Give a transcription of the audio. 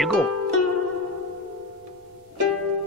构。